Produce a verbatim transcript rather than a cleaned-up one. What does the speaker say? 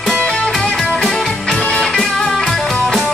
(no speech)